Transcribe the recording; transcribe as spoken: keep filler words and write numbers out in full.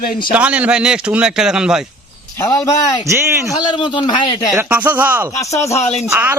টানেন ভাই, নেক্সট অন্য একটা দেখান ভাই। হেলাল ভাই, জি। ঝালের মতন ভাই এটা। এটা কাঁচা ঝাল। কাঁচা ঝাল। আর।